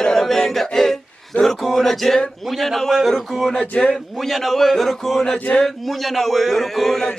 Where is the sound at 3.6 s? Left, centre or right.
Left.